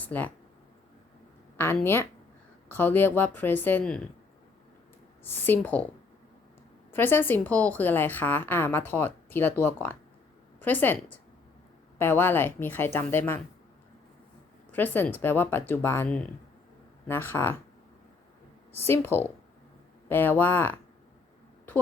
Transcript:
และอันเนี้ยเขาเรียกว่า present simple present simple คืออะไรคะมาถอดทีละตัวก่อน present แปลว่าอะไร มีใครจำได้มั่ง present แปลว่าปัจจุบันนะคะ simple แปลว่า